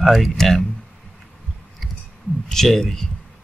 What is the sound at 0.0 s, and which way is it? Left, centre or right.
Speech, centre.